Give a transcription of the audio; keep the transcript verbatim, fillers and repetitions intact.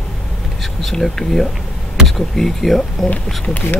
इसको सेलेक्ट किया, इसको पी किया और इसको किया।